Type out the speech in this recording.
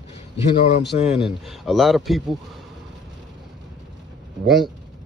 You know what I'm saying? And a lot of people won't.